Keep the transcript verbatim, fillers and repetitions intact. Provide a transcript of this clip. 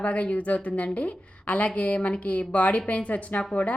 బాగా యూజ్ అవుతుందండి. అలాగే మనకి బాడీ పెయిన్స్ వచ్చినా కూడా.